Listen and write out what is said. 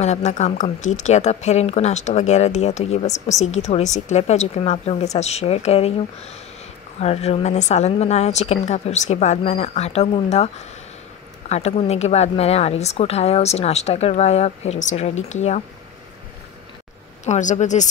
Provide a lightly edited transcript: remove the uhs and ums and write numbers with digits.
मैंने अपना काम कंप्लीट किया था, फिर इनको नाश्ता वगैरह दिया। तो ये बस उसी की थोड़ी सी क्लिप है जो कि मैं आप लोगों के साथ शेयर कर रही हूँ। और मैंने सालन बनाया चिकन का, फिर उसके बाद मैंने आटा गूंदा। आटा गूंदने के बाद मैंने आरिस को उठाया, उसे नाश्ता करवाया, फिर उसे रेडी किया। और ज़बरदस्ती।